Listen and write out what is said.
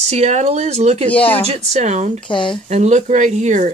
Seattle is? Look at Puget Sound. Okay. And look right here.